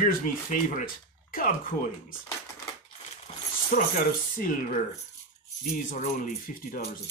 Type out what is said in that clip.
Here's me favorite, cob coins. Struck out of silver. These are only $50 a